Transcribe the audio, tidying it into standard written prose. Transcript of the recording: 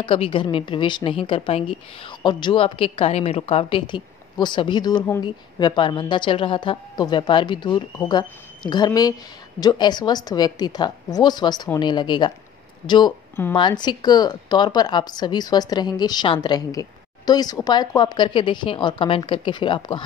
कभी घर में प्रवेश नहीं कर पाएंगी और जो आपके कार्य में रुकावटें थी वो सभी दूर होंगी। व्यापार मंदा चल रहा था तो व्यापार भी दूर होगा। घर में जो अस्वस्थ व्यक्ति था वो स्वस्थ होने लगेगा। जो मानसिक तौर पर आप सभी स्वस्थ रहेंगे, शांत रहेंगे। तो इस उपाय को आप करके देखें और कमेंट करके फिर आपको।